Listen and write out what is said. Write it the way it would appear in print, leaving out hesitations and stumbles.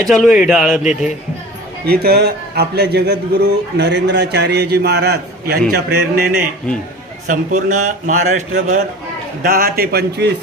चालू आहे इथं आळंद येथे? इथं आपल्या जगद्गुरू नरेंद्राचार्यजी महाराज यांच्या प्रेरणेने संपूर्ण महाराष्ट्रभर 10 ते 25.